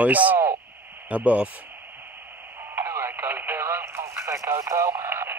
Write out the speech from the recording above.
Noise above. 2 Echo 0, Fox Echo Hotel.